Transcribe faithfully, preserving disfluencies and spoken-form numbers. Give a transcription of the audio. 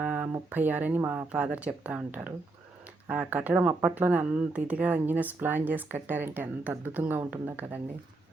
ముప్పై ఆరు అని మా ఫాదర్ చెప్తూ ఉంటారు. ఆ కట్టడం అప్పట్లోనే అంత ఇదిగా ఇంజనీర్స్ ప్లాన్ చేసి కట్టారంటే ఎంత అద్భుతంగా ఉంటుందో కదండి.